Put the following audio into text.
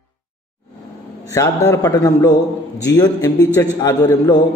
షాద్నగర్ పట్టణంలో zoon MB church ఆధ్వర్యంలో.